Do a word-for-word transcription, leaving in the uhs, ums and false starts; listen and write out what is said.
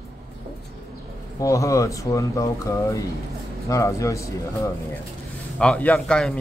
或贺春都可以。那老师就写贺年，好，一样盖。